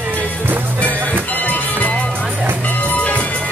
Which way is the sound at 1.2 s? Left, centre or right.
Left.